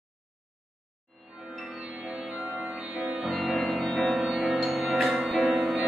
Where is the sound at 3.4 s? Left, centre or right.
Centre.